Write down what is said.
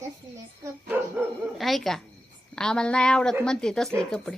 आहे का? आम्हाला नाही आवडत म्हणते तसले कपडे.